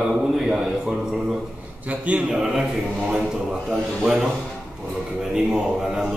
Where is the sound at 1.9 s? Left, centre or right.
Right.